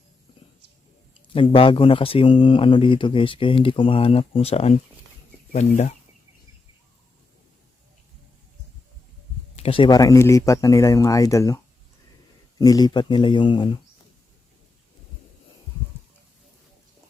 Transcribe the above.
Nagbago na kasi yung ano dito guys, kaya hindi ko mahanap kung saan banda. Kasi parang inilipat na nila yung mga idol, no? Inilipat nila yung ano.